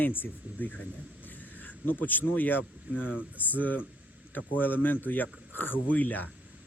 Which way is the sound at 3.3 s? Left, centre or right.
Left.